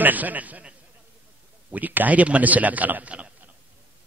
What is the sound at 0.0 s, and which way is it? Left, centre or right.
Speech, right.